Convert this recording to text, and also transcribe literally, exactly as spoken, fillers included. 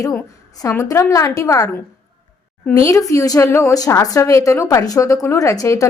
మీరు సముద్రం లాంటి వారు. మీరు ఫ్యూచర్లో శాస్త్రవేత్తలు, పరిశోధకులు, రచయితలు.